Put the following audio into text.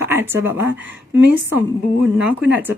อาจจะแบบว่าไม่สมบูรณ์เนาะคุณอาจจะ